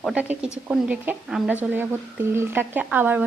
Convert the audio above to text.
ওটাকে কিছুক্ষণ রেখে আমরা চলে যাবো তেলটাকে আবার।